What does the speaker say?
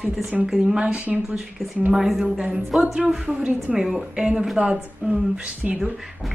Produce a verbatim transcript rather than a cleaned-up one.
Assim um bocadinho mais simples, fica assim mais elegante. Outro favorito meu é, na verdade, um vestido.